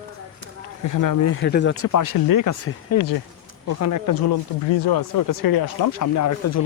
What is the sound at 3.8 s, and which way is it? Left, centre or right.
Speech, left.